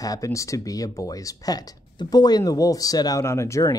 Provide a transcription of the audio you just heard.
Happens to be a boy's pet. The boy and the wolf set out on a journey.